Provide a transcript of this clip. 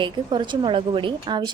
കുറച്ച് മുളക് പൊടി, ആവശ്യം.